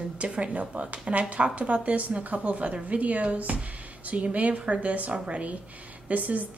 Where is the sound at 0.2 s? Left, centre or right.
Right.